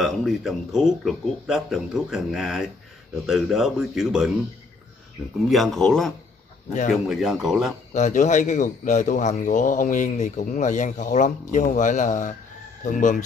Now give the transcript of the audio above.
Ông đi trồng thuốc rồi cuốc đất trồng thuốc hàng ngày, rồi từ đó mới chữa bệnh, cũng gian khổ lắm, nói chung là gian khổ lắm. Là chú thấy cái cuộc đời tu hành của ông Yên thì cũng là gian khổ lắm, chứ không phải là thuận buồm.